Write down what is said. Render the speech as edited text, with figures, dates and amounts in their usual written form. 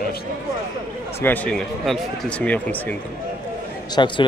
27000، 1350 درهم. شحال؟